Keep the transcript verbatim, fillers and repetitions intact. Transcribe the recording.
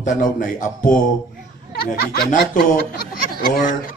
Tanaw na apo nga gikan nato or.